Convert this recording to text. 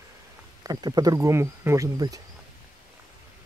Как-то по-другому, может быть.